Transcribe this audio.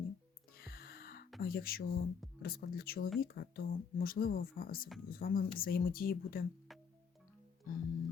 А якщо розклад для чоловіка, то, можливо, з вами взаємодії буде.